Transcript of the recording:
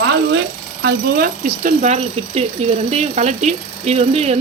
Valve, அது போக piston barrel கிட்டு, இது ரெண்டையும் கழட்டி இது வந்து.